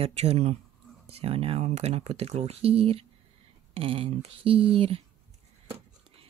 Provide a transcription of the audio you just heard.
Your journal. So now I'm gonna put the glue here and here.